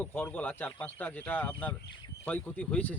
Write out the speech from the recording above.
খড়গোলা 4-5টা যেটা আপনার ক্ষয়ক্ষতি হয়েছে।